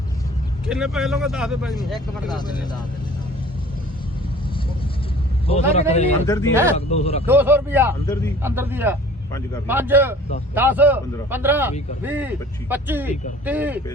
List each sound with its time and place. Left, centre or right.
0.7 s a man's voice: centre
5.5 s a man's voice: centre
7.3 s a man's voice: centre
8.0 s a man's voice: centre
8.4 s a man's voice: centre